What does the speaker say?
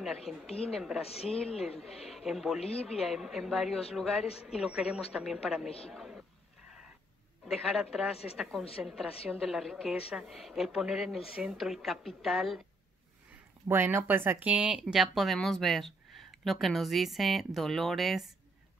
En Argentina, en Brasil, en Bolivia, en varios lugares, y lo queremos también para México. Dejar atrás esta concentración de la riqueza, el poner en el centro el capital. Bueno, pues aquí ya podemos ver lo que nos dice Dolores.